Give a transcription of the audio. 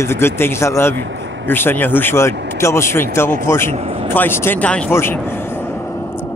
The good things that love your son Yahushua, double strength, double portion, twice, 10 times portion.